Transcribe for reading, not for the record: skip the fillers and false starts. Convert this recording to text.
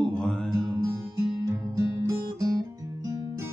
While.